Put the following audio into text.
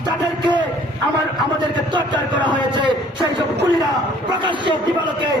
তাদেরকে আমাদেরকে টর্চার করা হয়েছে। সেই সব খুনিরা প্রকাশ্যে দিবালোকে।